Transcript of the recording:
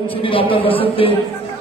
उनसे भी रब्ता कर सकते हैं।